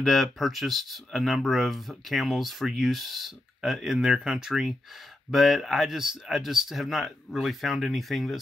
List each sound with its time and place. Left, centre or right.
0.0 s speech: centre